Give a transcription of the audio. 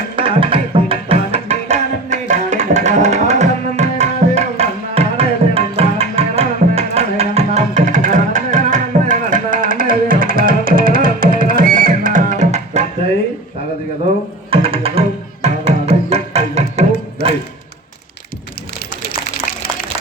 நானே தினம் தானே நானே நானே நன்னா. தகதிகதோ தகதிகதோ. தை.